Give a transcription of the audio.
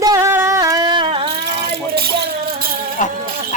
இருந்தேனா.